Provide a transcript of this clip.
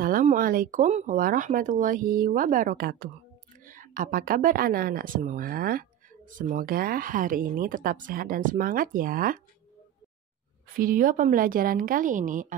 Assalamualaikum warahmatullahi wabarakatuh. Apa kabar anak-anak semua? Semoga hari ini tetap sehat dan semangat ya. Video pembelajaran kali ini